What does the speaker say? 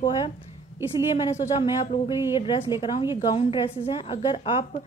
को है, इसलिए मैंने सोचा मैं आप लोगों के लिए ये ड्रेस लेकर आऊँ। ये गाउन ड्रेसेस हैं। अगर आप